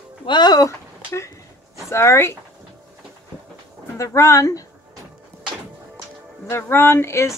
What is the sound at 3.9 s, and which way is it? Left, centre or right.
Speech, left.